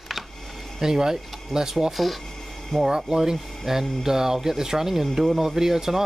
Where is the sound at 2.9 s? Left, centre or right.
Right.